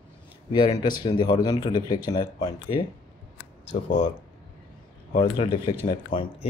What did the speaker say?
We are interested in the horizontal deflection at point A. So for horizontal deflection at point